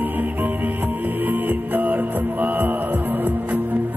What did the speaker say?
Тартынған.